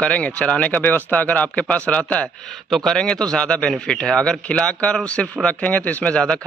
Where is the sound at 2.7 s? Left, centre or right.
Centre.